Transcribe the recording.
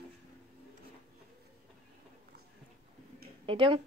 I don't.